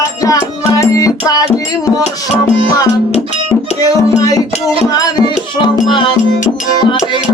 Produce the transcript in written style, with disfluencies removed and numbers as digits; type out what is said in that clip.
জানাই তাজিম সম্মান, কেউ নাই তোমারই সমান, তোমারই।